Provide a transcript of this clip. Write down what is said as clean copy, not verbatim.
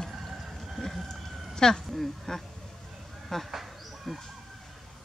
ឈរ។